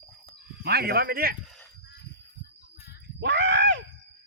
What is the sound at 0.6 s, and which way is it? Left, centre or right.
Speech, right.